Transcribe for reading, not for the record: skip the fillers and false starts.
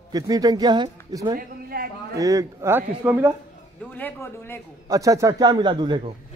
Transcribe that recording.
कितनी टंकियां हैं इसमें? एक, हाँ, किसको मिला? दूल्हे को, दूल्हे को। अच्छा, क्या मिला दूल्हे को?